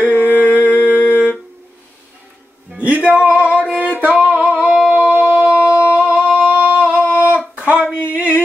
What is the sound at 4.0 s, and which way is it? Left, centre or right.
Singing, right.